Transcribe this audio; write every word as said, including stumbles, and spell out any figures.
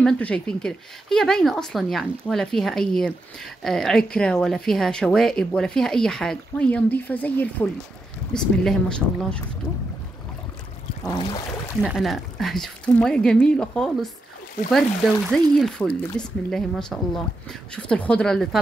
ما أنتم شايفين كده، هي باينة أصلا يعني، ولا فيها اي عكره ولا فيها شوائب ولا فيها اي حاجة، مية نظيفة زي الفل. بسم الله ما شاء الله. شفتوا؟ آه هنا أنا شفتوا مية جميلة خالص وبارده وزي الفل، بسم الله ما شاء الله. شفتوا الخضرة اللي طالعه.